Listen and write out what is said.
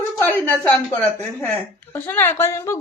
পারি না চান করাতে। হ্যাঁ। ও শোনা, কদিন পর।